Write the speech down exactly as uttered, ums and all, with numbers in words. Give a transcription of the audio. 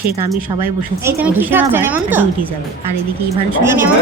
আমি সবাই বসেছি। অভিষেক আবার ডিউটি যাবে। আর এদিকে ইভান সোনা।